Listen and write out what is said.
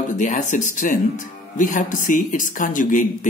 The acid strength, we have to see its conjugate base.